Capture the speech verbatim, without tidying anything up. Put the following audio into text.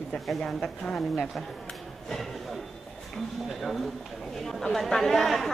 จักรยานสักท่าหนึ่งหน่อยปะ เอาปั่นจักรยานสัก